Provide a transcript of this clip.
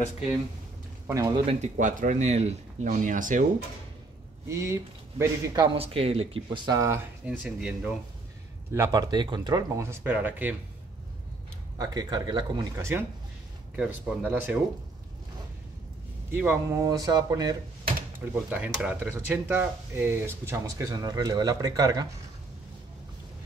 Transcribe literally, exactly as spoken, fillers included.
Es que ponemos los veinticuatro en, el, en la unidad C U y verificamos que el equipo está encendiendo la parte de control. Vamos a esperar a que, a que cargue la comunicación, que responda la C U, y vamos a poner el voltaje de entrada trescientos ochenta. Eh, escuchamos que son los relevos de la precarga.